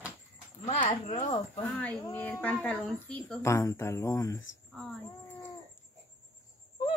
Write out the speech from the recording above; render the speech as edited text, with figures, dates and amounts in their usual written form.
Más ropa. Ay, miren, pantaloncitos. Pantalones. Ay.